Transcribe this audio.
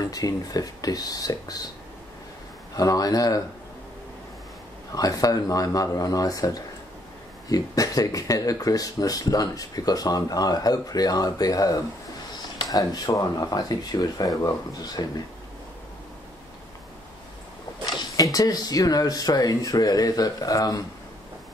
1956. And I know I phoned my mother and I said, you better get a Christmas lunch because hopefully I'll be home. And sure enough, I think she was very welcome to see me. It is, you know, strange really that